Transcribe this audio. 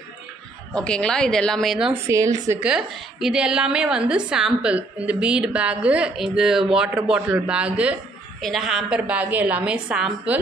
ஓகேங்களா? இது எல்லாமே தான் சேல்ஸுக்கு. இது எல்லாமே வந்து சாம்பிள். இந்த பீடு பேகு, இது water bottle bag, இந்த ஹேம்பர் பேகு எல்லாமே சாம்பிள்.